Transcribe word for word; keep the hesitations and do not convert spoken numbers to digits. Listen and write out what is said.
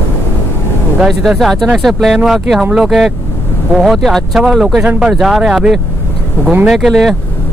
Guys इधर से अचानक से प्लान हुआ कि हम लोग एक बहुत ही अच्छा वाला लोकेशन पर जा रहे हैं अभी घूमने के लिए।